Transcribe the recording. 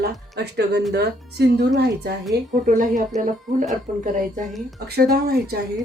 अष्टगंध सिंदूर व्हायचं आहे. फोटोलाही आपल्याला फुल अर्पण करायचं आहे, अक्षदा व्हायचं आहे.